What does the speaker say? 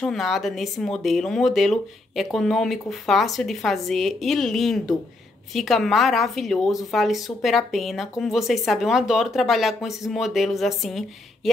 Apaixonada nesse modelo, um modelo econômico, fácil de fazer e lindo. Fica maravilhoso, vale super a pena. Como vocês sabem, eu adoro trabalhar com esses modelos assim. E